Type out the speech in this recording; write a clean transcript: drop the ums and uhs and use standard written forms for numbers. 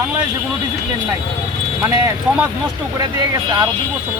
বাংলাদেশে কোনো ডিসিপ্লিন নাই, মানে সমাজ নষ্ট করে দিয়ে গেছে। আরো 2 বছর।